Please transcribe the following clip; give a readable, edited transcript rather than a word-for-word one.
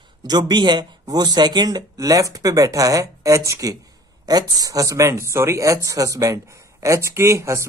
जो बी है वो सेकंड लेफ्ट पे बैठा है एच के, H husband, sorry H husband, H के।